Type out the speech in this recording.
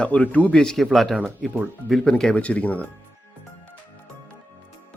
ഒരു 2 BHK ഫ്ളാറ്റാണ് ഇപ്പോൾ വിൽപ്പനയ്ക്കായി വെച്ചിരിക്കുന്നത്.